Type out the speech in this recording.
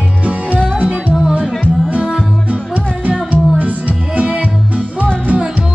Că de dorul tău, mândră mor și eu, mor.